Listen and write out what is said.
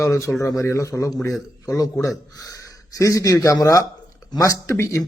சொல்கிற மாதிரி எல்லாம் சொல்ல முடியாது, சொல்லக்கூடாது. CCTV camera must be.